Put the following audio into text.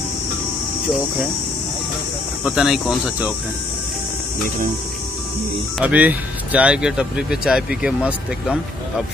चौक है, पता नहीं कौन सा चौक है, देख रहे हैं। अभी चाय के टपरी पे चाय पी के मस्त एकदम अब।